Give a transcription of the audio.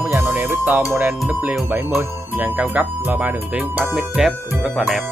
Dàn nội địa Victor model W70, dàn cao cấp, loa ba đường tiếng, bass mid treble rất là đẹp.